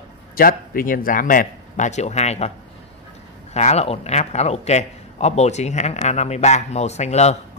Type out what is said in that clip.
Chất, tuy nhiên giá mềm, 3,2 triệu thôi. Khá là ổn áp, khá là ok. Oppo chính hãng A53 màu xanh lơ.